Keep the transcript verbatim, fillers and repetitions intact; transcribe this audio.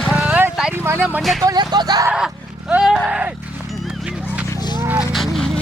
એ તારી માને મને તો લેતો જા. એ!